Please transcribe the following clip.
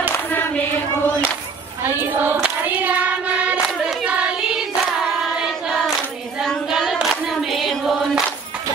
One में हो। हरि ओ हरि राम रंग चली जाए जंगल वन में हो।